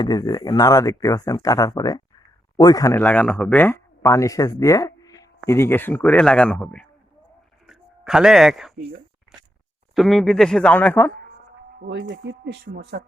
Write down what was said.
যে নাড়া দেখতে পাচ্ছেন, কাটার পরে ওইখানে লাগানো হবে, পানি সেচ দিয়ে ইরিগেশন করে লাগানো হবে। খালেক, তুমি বিদেশে যাও না এখন? ওই যে কিডনির সমস্যা।